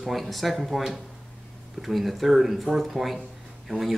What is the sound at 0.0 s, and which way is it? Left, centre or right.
Speech, centre.